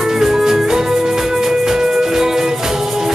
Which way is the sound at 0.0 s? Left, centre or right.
Centre.